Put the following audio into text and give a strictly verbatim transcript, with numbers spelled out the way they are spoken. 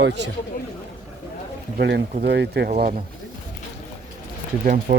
Короче. Блін, куди йти? Ладно. Підемо по.